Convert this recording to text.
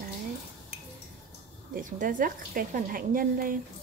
Đấy. Để chúng ta rắc cái phần hạnh nhân lên.